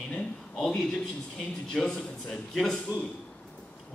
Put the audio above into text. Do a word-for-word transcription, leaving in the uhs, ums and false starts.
Canaan, all the Egyptians came to Joseph and said, "Give us food.